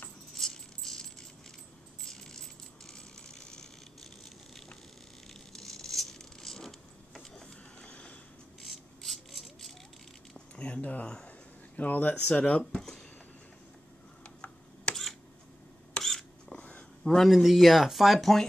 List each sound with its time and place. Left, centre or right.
0.3 s coin: centre
5.5 s patter: centre
7.3 s printer: centre
7.9 s a sound: left
8.6 s a sound: centre
10.5 s a sound: left
14.2 s tick: left
16.0 s camera: centre
17.0 s speech: centre